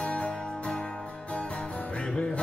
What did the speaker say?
Baby.